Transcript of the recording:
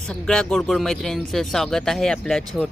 सगळ्या गोड गोड मैत्रिणींचं स्वागत आहे आपल्या.